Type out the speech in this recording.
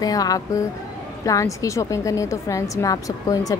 हैं आप प्लांट्स की शॉपिंग करनी है तो फ्रेंड्स मैं आप सबको इन सब।